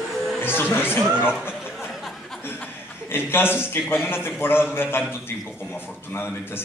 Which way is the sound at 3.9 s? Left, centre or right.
Left.